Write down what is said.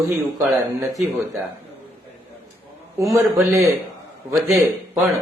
લોહી ઉકાળા નથી હોતા. ઉંમર ભલે વધે પણ.